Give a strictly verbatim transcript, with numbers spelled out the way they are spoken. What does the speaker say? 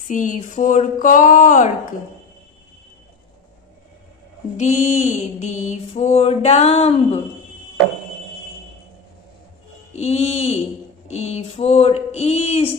C for cork. D, D for dumb. E, E for east.